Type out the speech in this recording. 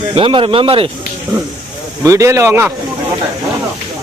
മേമ്പറി മേമ്പറി video ലോങ്ങാ.